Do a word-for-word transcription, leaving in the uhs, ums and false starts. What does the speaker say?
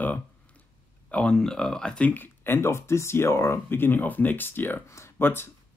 On, uh, I think, end of this year or beginning of next year. But